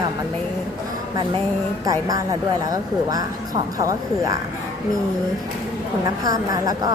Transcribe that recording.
มันไม่ไกลบ้านเราด้วยแล้วก็คือว่าของเขาก็คือ มี คุณภาพนะแล้วก็